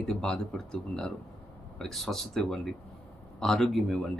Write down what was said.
బాధపడుతూ ఉన్నారో వారికి స్వస్థత ఇవ్వండి, ఆరోగ్యం ఇవ్వండి.